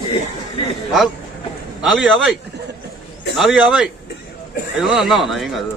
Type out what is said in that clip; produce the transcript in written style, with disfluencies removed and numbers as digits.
450, 450, 500 అన్నావా? ఏం కాదు.